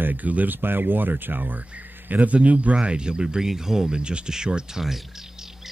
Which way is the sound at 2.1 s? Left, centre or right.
Right.